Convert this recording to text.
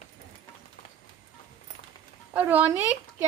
Roni.